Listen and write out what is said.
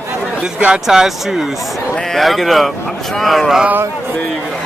This guy ties shoes. Man, Back it up. I'm trying, All right. Dog. There you go.